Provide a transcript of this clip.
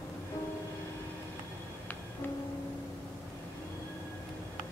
(no speech)